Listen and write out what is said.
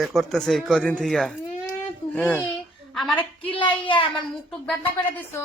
করতেছে এই কদিন থেকে। তুমি আমার কিলাইয়া আমার মুখ টুক বেদনা করে দিছো।